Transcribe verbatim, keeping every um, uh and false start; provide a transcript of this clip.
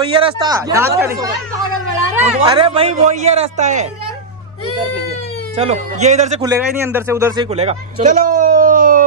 ये रास्ता अरे भाई वो ये रास्ता है। चलो ये इधर से खुलेगा ही नहीं, अंदर से उधर से ही खुलेगा। चलो।